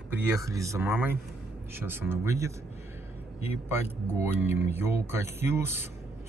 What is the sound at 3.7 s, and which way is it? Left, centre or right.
Speech, centre.